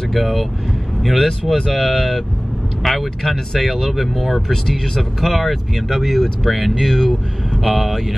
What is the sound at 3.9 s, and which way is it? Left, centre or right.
Speech, centre.